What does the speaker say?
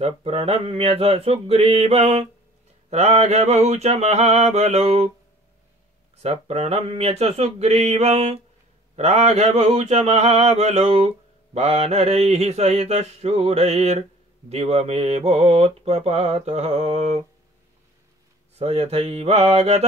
सप्रणम्य च सुग्रीवं राघवौ च महाबलौ। सप्रणम्य च सुग्रीवं राघवौ च महाबलौ वानरैः सहितः शूरैर्दिवमेवोत्पपातः। स यथैवागतः।